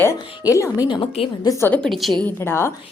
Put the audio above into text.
எல்லாமே நமக்கே வந்து சொதப்பிடுச்சு, என்னடா.